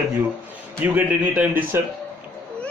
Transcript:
You get any time disturbed?